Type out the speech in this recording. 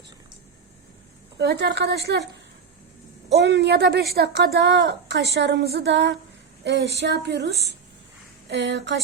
Evet arkadaşlar, 10 ya da 5 dakika daha kaşarımızı da şey yapıyoruz.